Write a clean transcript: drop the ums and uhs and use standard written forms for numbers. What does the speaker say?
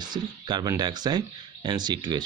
Carbon dioxide and C2H.